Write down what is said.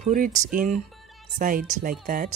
Put it inside like that.